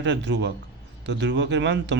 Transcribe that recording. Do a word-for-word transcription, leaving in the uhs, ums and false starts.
একটা ধ্রুবক, তো ধ্রুবকের মান।